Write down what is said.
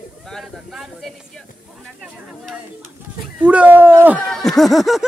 उड्यो।